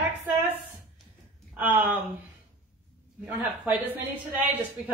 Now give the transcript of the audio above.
Excess. We don't have quite as many today just because